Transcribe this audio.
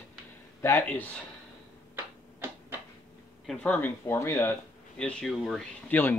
That is confirming for me that issue we're dealing